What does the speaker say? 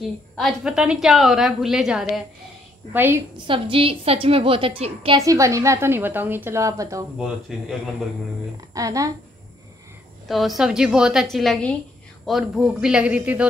आज पता नहीं क्या हो रहा है, भूले जा रहे हैं भाई। सब्जी सच में बहुत अच्छी, कैसी बनी मैं तो नहीं बताऊंगी, चलो आप बताओ। बहुत अच्छी, एक नंबर की बनी हुई है, है ना। तो सब्जी बहुत अच्छी लगी और भूख भी लग रही थी तो।